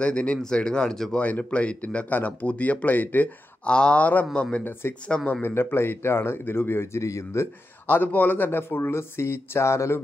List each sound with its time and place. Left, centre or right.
0.0 s speech: centre
3.6 s speech: centre
5.4 s speech: left
7.8 s speech: left